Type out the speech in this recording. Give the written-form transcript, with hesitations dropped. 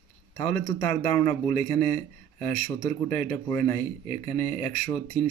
তাহলে তো তার ধারণা ভুল। এখানে সতের কোটা এটা পড়ে নাই, এখানে 103।